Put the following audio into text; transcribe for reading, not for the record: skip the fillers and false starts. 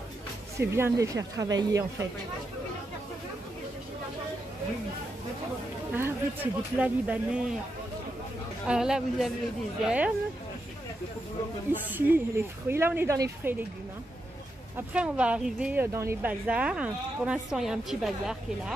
C'est bien de les faire travailler en fait. Ah, en fait, c'est des plats libanais. Alors là, vous avez des herbes. Ici, les fruits. Là, on est dans les fruits et légumes, hein. Après, on va arriver dans les bazars. Pour l'instant, il y a un petit bazar qui est là.